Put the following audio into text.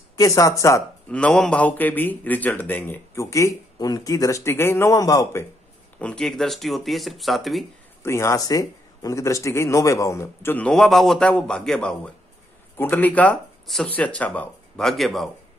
के साथ साथ नवम भाव के भी रिजल्ट देंगे, क्योंकि उनकी दृष्टि गई नवम भाव पे। उनकी एक दृष्टि होती है सिर्फ सातवीं, तो यहां से उनकी दृष्टि गई नौवें भाव में। जो नौवां भाव होता है वो भाग्य भाव है, कुंडली का सबसे अच्छा भाव, भाग्य भाव।